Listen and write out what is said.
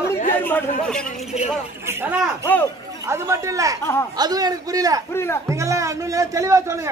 அது மட்டும் இல்ல, அதுவும் எனக்கு புரியல. புரியல. நீங்க எல்லாம் இன்னும் தெளிவா சொல்லுங்க.